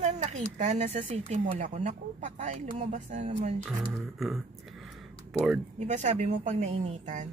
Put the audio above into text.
Na nakita, nasa City Mall ako. Naku, patay. Lumabas na naman siya. Bored. Di ba sabi mo pag nainitan?